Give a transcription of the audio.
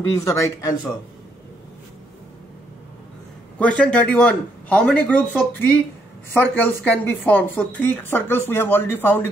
B is the right answer. Question 31. How many groups of 3 circles can be formed? So 3 circles we have already found the